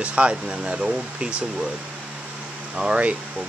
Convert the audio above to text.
Just hiding in that old piece of wood. Alright, we'll